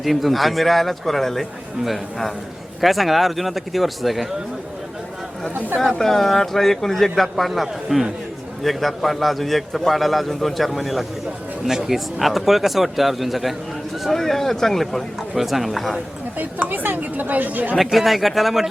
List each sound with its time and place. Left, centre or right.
0.0 s speech: centre
6.0 s a man's voice: centre
14.1 s a man's voice: centre
15.4 s speech: centre
16.4 s speech: right
17.7 s speech: centre